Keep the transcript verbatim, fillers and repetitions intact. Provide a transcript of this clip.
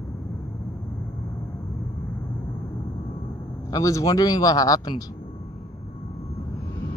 I was wondering what happened.